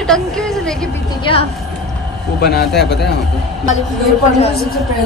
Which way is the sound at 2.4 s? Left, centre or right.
Left.